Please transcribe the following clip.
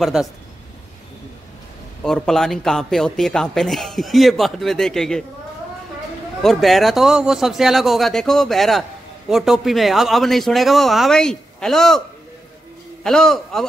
जबरदस्त। और प्लानिंग कहाँ पे होती है कहाँ पे नहीं, ये बाद में देखेंगे। और बहरा तो वो सबसे अलग होगा, देखो वो बहरा वो टोपी में, अब नहीं सुनेगा वो। हाँ भाई हेलो हेलो, अब।